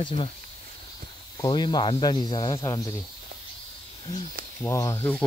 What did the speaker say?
하지만 거의 뭐 안 다니잖아요, 사람들이. 와, 요거.